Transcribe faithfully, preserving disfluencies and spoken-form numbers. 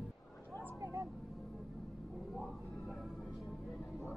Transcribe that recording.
That's pretty good.